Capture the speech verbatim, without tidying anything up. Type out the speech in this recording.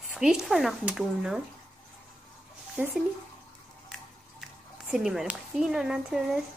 Es riecht voll nach Midon, ne? Das Cindy? Cindy, meine Cousine natürlich.